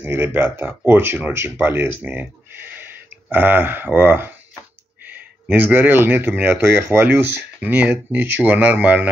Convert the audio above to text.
Ребята, очень-очень полезные. О. Не сгорел, нет у меня, а то я хвалюсь. Нет, ничего, нормально.